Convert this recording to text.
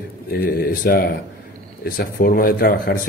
Esa forma de trabajar.